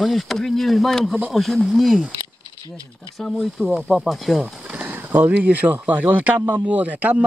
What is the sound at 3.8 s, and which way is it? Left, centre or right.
Speech, centre.